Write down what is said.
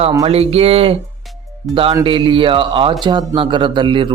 ಮಳಿಗೆ ದಾಂಡೇಲಿಯ ಆಜಾದ್ ನಗರದಲ್ಲಿರುವ.